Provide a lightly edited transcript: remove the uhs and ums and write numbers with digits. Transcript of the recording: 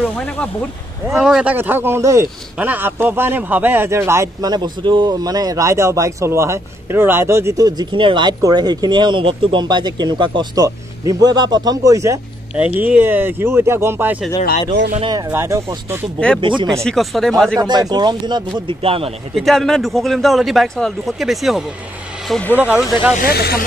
হয় এনেকুৱা বহুত। মই এটা কথা কওঁ দেই, মানে আঁতৰৰ পৰা এনে ভাবে যে ৰাইড মানে বস্তুটো মানে ৰাইড আৰু বাইক চলোৱা হয়, কিন্তু ৰাইডৰ যিখিনি ৰাইড কৰে সেইখিনিহে অনুভৱটো গম পায় যে কেনেকুৱা কষ্ট। ডিম্পু এবাৰ প্ৰথম কৰিছে, সিও এতিয়া গম পাইছে যে ৰাইডৰ কষ্টটো বহুত বেছি কষ্ট দেই, মই আজি গম পাইছোঁ। গৰম দিনত বহুত দিগদাৰ মানে। এতিয়া আমি মানে 200 kilometre already bike চলালোঁ, 200তকৈ বেছি হ'ব। ত' ব'লক আৰু জেগা আছে দেখাম।